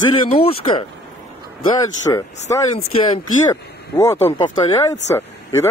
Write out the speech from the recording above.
Зеленушка. Дальше сталинский ампир. Вот он повторяется. И